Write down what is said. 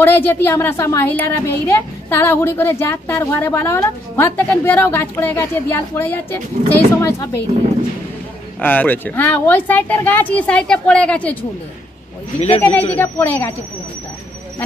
পড়ে যেতি আমরা সব মহিলারা বেরিয়ে তাড়াহুড়ি করে যার তার ঘরে বলা হলো, ঘর থেকে বেরো, গাছ পড়ে গেছে, দেয়াল পড়ে যাচ্ছে, সেই সময় সব বেরিয়ে গেছে। পড়েছে। হ্যাঁ, ওই সাইডের গাছ এই সাইডে পড়ে গেছে ঝুলে, ওই দিক থেকে এইদিকে পড়ে গেছে পুরোটা।